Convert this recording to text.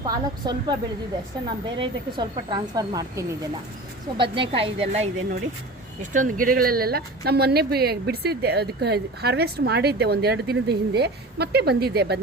ಪಾಲಕ್ ಸ್ವಲ್ಪ ಬೆಳೆದಿದೆ ಅಷ್ಟೇ. ನಾನು ಬೇರೆ ಇದಕ್ಕೆ ಸ್ವಲ್ಪ ಟ್ರಾನ್ಸ್ಫರ್ ಮಾಡ್ತೀನಿ ಇದನ್ನು. ಸೊ ಬದನೆಕಾಯಿ ಇದೆಲ್ಲ ಇದೆ ನೋಡಿ, ಎಷ್ಟೊಂದು ಗಿಡಗಳಲ್ಲೆಲ್ಲ. ನಾನು ಮೊನ್ನೆ ಬಿಡಿಸಿದ್ದೆ, ಅದಕ್ಕೆ ಹಾರ್ವೆಸ್ಟ್ ಮಾಡಿದ್ದೆ ಒಂದೆರಡು ದಿನದ ಹಿಂದೆ, ಮತ್ತೆ ಬಂದಿದ್ದೆ.